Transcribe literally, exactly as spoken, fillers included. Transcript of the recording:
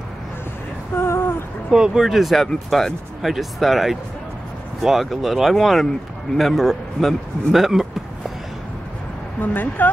Uh, well, we're just having fun. I just thought I'd vlog a little. I want to memor, mem, mem, Memento?